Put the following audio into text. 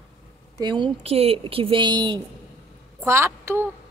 Tem um que vem 4.